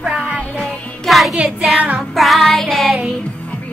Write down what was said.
Friday. Gotta get down on Friday.